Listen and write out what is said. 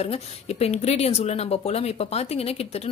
இப்போ இன்க்ரீடியன்ஸ் உள்ள நம்ம போகலாம். இப்போ பார்த்தீங்கன்னா கிட்டத்தட்ட